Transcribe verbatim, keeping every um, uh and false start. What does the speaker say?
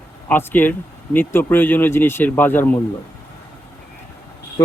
আজকের নিত্য প্রয়োজনীয় জিনিসের বাজার মূল্য। তো।